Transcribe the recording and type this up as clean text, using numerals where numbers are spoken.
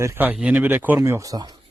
Berkay, yeni bir rekor mu yoksa?